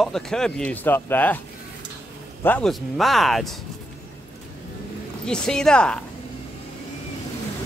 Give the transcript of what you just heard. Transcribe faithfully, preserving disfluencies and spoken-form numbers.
The curb used up there. That was mad. You see that?